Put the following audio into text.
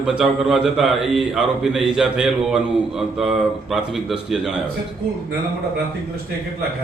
બચાવ કરવા જતા એ આરોપીને ઈજા થયેલ હોવાનું પ્રાથમિક દ્રષ્ટિએ જણાવે છે. કુલ નાના મોટા પ્રાથમિક દ્રષ્ટિએ કેટલા?